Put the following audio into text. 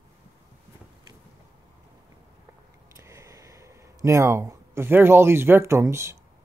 Now, if there's all these victims,